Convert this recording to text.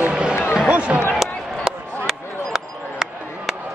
Push up.